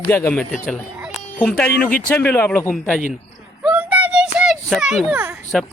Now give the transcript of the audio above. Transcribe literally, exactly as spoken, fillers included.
ગા ગમે તે ચલે. ફૂમતાજીનું ગીત છે ને પેલું આપણો ફૂમતાજીનું સપનું સપનું.